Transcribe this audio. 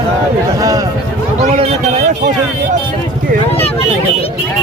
হ্যাঁ।